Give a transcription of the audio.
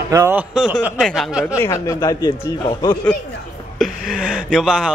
哦，内行人，内行人来点鸡佛。牛爸好。